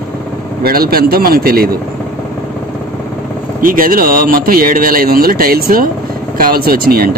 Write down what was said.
వెడల్పు ఎంతో మనకు తెలియదు. ఈ గదిలో మొత్తం 7500 టైల్స్ కావాల్సి వచ్చినాయి అంట.